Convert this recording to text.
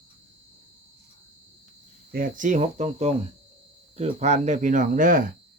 846ตรงๆ คือผ่านเด้อพี่น้องเด้อ